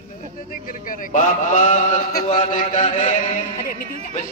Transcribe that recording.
Bapak Ketua DKM.